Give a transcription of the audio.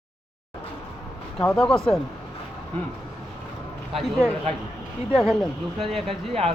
খাওয়া দাওয়া করছেন? হুম। কি দিয়ে খাইলেন? লোকটা দিয়ে খাইছি আর।